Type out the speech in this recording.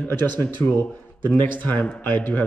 Adjustment tool the next time I do have